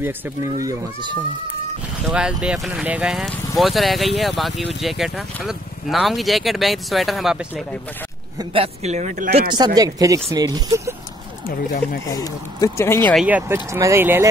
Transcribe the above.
भी एक्सेप्ट नहीं हुई है वहाँ से। तो गाइस बे अपना ले गए हैं, बहुत रह गई है, बाकी वो जैकेट है, मतलब नाम की jacket, bag sweater है वापस ले गए। 10 किलोमीटर तुच्छ सब्जेक्ट फिजिक्स मेरी। तुच्छ नहीं है भैया, तुच्छ मजा ही ले ले।